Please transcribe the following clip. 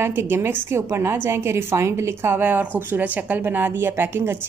के गिमिक्स के ऊपर ना जाएं कि रिफाइंड लिखा हुआ है और ख़ूबसूरत शक्ल बना दी है, पैकिंग अच्छी।